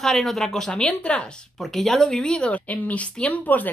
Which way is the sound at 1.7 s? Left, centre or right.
Centre.